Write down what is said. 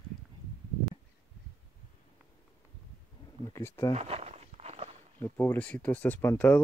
Aquí está. El pobrecito está espantado.